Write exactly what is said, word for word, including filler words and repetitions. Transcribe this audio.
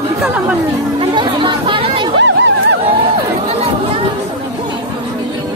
Hindi ka naman.